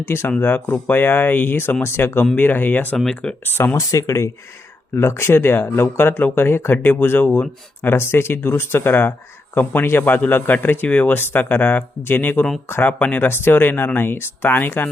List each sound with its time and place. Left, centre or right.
0.0 s a man's voice: left
3.0 s speech: centre
3.4 s speech: left
3.8 s a man's voice: left
13.2 s a man's voice: left